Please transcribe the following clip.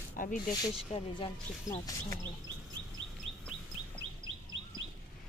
अभी देखो इसका रिजल्ट कितना अच्छा है।